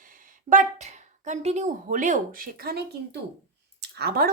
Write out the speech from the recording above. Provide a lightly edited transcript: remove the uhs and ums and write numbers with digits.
But continue হলেও সেখানে কিন্তু আবারও।